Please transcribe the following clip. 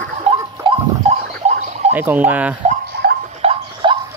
Đấy con.